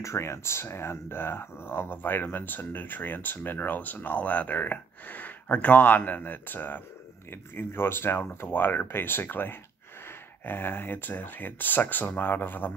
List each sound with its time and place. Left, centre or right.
0.0 s speech: left